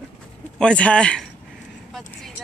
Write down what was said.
What's that?